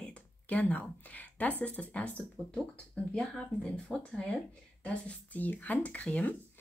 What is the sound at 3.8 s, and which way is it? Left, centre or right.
A woman's voice, left.